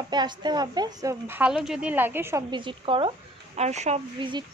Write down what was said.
আসতে হবে। সো ভালো যদি লাগে সব ভিজিট করো, আর সব ভিজিট।